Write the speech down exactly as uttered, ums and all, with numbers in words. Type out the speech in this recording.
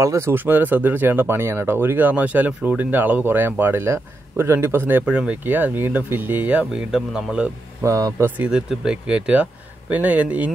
വളരെ സൂക്ഷ്മതയോടെ ശ്രദ്ധിച്ച് ചെയ്യേണ്ട പണിയാണ് കേട്ടോ. ഒരു കാരണവശാലും ഫ്ലൂയിഡിന്റെ അളവ് കുറയാൻ പാടില്ല. ഒരു ട്വൻറ്റി പെർസെൻറ്റ് എപ്പോഴും വെക്കുക, വീണ്ടും ഫില്ല് ചെയ്യുക, വീണ്ടും നമ്മൾ പ്രസ് ചെയ്തിട്ട് ബ്രേക്ക് കയറ്റുക. പിന്നെ ഇൻ.